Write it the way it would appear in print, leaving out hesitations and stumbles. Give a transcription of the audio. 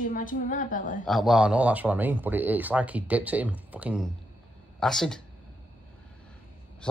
You imagine with my belly? Well, I know, that's what I mean. But it's like he dipped it in fucking acid. It's